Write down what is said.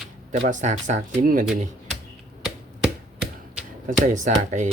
แต่ว่าสากหินมันอยู่นี่ เพิ่นใช้สากไอ้